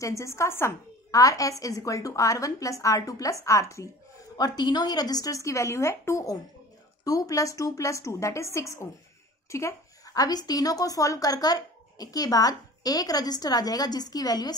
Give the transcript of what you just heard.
का sum RS is equal to R1 plus R2 plus R3 और तीनों ही registers की वैल्यू है 2 ohm, 2 plus 2 plus 2 that is 6 ohm। ठीक है, अब इस तीनों को सॉल्व कर कर के बाद एक रजिस्टर आ जाएगा जिसकी वैल्यू है।